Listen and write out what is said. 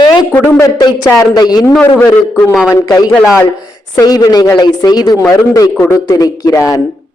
குடும்பத்தை சார்ந்த இன்னொருவருக்கும் அவன் கைகளால் செய்வினைகளை செய்து மருந்தை கொடுத்திருக்கிறான்.